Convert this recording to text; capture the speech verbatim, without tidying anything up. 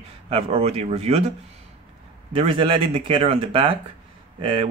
I've already reviewed. There is a L E D indicator on the back, uh,